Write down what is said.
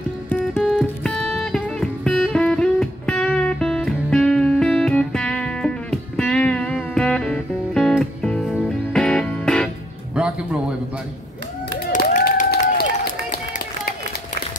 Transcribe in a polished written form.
Rock and roll, everybody. Have a great day, everybody.